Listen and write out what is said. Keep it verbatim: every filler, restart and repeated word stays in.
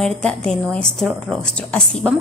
De nuestro rostro. Así, vamos.